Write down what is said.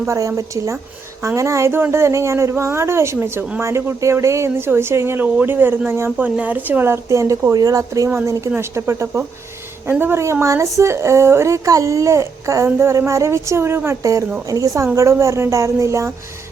പറയാൻ പറ്റില്ല. അങ്ങനെ ആയതുകൊണ്ട് തന്നെ ഞാൻ ഒരുപാട് വിഷമിച്ചു. ഉമ്മാന്റെ കുട്ടി എവിടെ എന്ന് ചോദിച്ചു കഴിഞ്ഞാൽ ഓടി വരുന്ന ഞാൻ പൊന്നാരിച്ച് വളർത്തിയ എന്റെ കോഴികൾ അത്രയും വന്ന് എനിക്ക് നഷ്ടപ്പെട്ടപ്പോൾ എന്താ പറയുക, മനസ്സ് ഒരു കല്ല്, എന്താ പറയുക, മരവിച്ച ഒരു മട്ടായിരുന്നു. എനിക്ക് സങ്കടവും വരണുണ്ടായിരുന്നില്ല.